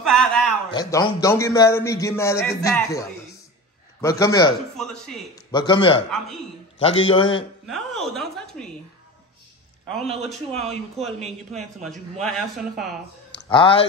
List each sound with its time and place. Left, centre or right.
0.0 s a sound: centre
0.7 s a man's voice: centre
5.5 s a man's voice: centre
7.6 s a woman's voice: centre
10.0 s a man's voice: centre
11.5 s speech: centre
13.3 s speech: centre